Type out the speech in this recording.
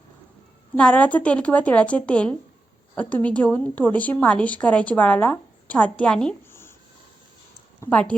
नारळाचं तेल किंवा तिळाचे तेल तुम्ही घेऊन थोडीशी मालिश करायची बाळाला छाती आणि पाठी.